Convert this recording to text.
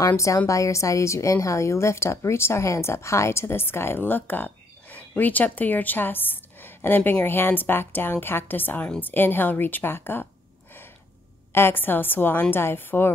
Arms down by your side as you inhale, you lift up, reach our hands up high to the sky, look up, reach up through your chest, and then bring your hands back down, cactus arms. Inhale, reach back up. Exhale, swan dive forward.